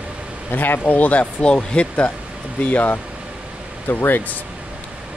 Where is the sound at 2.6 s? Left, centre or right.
Left.